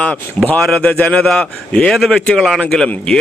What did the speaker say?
ഭാരത ജനത ഏത് വ്യക്തികളാണെങ്കിലും.